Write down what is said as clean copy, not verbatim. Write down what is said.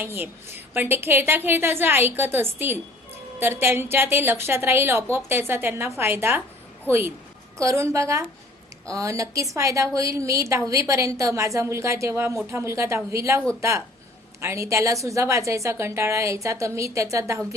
नाही आहे, पण ते खेळता खेळता जर ऐकत असतील तर त्यांच्या ते लक्षात राहील, आपोआप त्याचा त्यांना फायदा होईल. करून बघा, नक्कीच फायदा होईल. मी 10वीपर्यंत, माझा मुलगा जेव्हा मोठा मुलगा 10वीला होता आणि त्याला सुद्धा वाचायचा कंटाळा यायचा, तर मी त्याचा 10वी.